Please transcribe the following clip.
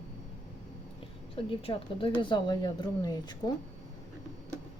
Так, дівчатка, дов'язала я дровничку.